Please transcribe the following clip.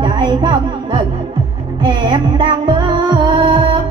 Chạy không ngừng, em đang bước.